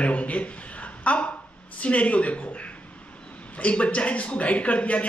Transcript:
होंगे। अब सिनेरियो देखो, एक बच्चा है जिसको गाइड कर दिया गया।